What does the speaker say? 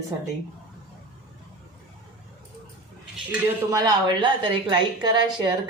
साठी. व्हिडिओ तुम्हाला आवडला तर एक लाईक करा, शेअर.